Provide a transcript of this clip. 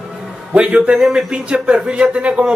Güey, yo tenía mi pinche perfil, ya tenía como